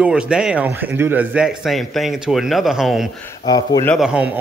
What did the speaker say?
Doors down and do the exact same thing to another home for another home.